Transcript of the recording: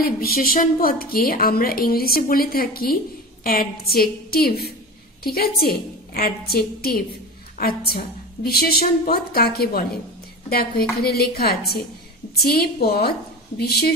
বিশেষণ পদকে আমরা ইংলিশে বলে থাকি অ্যাডজেক্টিভ, ঠিক আছে, অ্যাডজেক্টিভ। আচ্ছা, বিশেষণ পদ কাকে বলে? দেখো এখানে লেখা আছে, যে পদ বিশেষ।